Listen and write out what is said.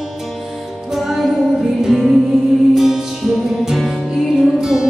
Твое величие и любовь.